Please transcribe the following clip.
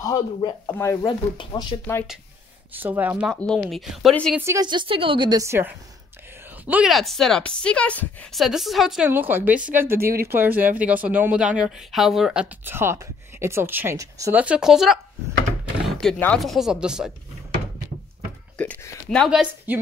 Hug my Redbird plush at night so that I'm not lonely. But as you can see, guys, just take a look at this here. Look at that setup. See, guys? So this is how it's going to look like. Basically, guys, the DVD players and everything else are normal down here. However, at the top, it's all changed. So let's just close it up. Good. Now it's close up this side. Good. Now, guys, you